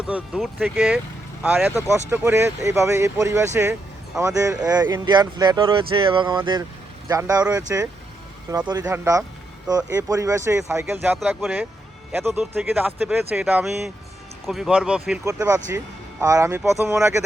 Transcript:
তো দূর থেকে আর এত কষ্ট করে এইভাবে এই পরিবেশে আমাদের ইন্ডিয়ান ফ্ল্যাটও রয়েছে এবং আমাদের ঝান্ডাও রয়েছে, সনাতনী ঝান্ডা। তো এই পরিবেশে সাইকেল যাত্রা করে এত দূর থেকে যে আসতে পেরেছে, এটা আমি খুবই গর্ব ফিল করতে পারছি। আর আমি প্রথম ওনাকে।